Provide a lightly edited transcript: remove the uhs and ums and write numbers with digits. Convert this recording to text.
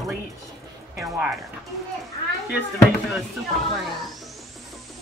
Bleach and water. Just to make sure it's super clean.